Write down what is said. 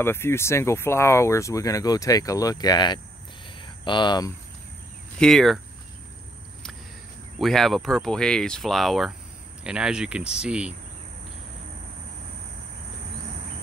A few single flowers we're going to go take a look at. Here we have a purple haze flower, and as you can see,